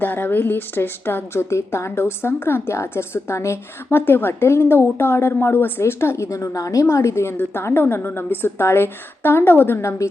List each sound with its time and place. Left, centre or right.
0.0 s a woman's voice: left
6.3 s a woman's voice: left